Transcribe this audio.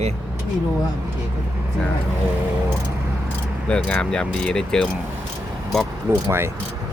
ไม่รู้ฮะพี่เก๋ก็ซื้อให้ โอ้ เลิกงามยามดีได้เจิม บล็อกลูกใหม่